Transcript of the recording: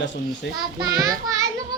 Alas 11. Papa, ako ano ko.